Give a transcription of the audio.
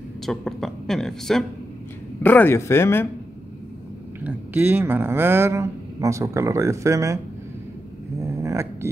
Soporta NFC. Radio FM. Aquí van a ver. Vamos a buscar la radio FM. Aquí.